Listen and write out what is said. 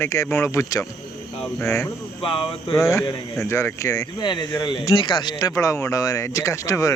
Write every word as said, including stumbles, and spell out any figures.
ഒക്കെ നമ്മളെ പുച്ഛം. ചൊരക്കാണ്. മാനേജറല്ലേ? ഇജ്ജ് കഷ്ടപ്പെടാൻ പോണ്ടവനെ, ഇജ്ജ് കഷ്ടപ്പെട.